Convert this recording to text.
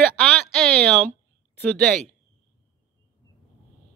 I am today.